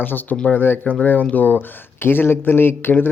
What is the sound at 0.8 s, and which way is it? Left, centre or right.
Speech, left.